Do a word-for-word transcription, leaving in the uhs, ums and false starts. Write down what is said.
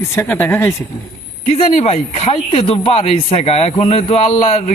সেকা টাকা খাইছে কি? কি জানি ভাই, খাইতে তো পারে শেখা, এখন তো আল্লাহর।